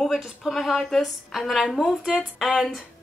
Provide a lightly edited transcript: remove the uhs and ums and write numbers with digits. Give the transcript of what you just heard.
Move it, just put my hand like this, and then I moved it, and